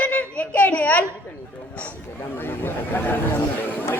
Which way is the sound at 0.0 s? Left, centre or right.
Left.